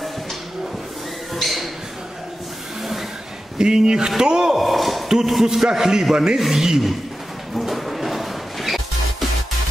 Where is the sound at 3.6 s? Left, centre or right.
Centre.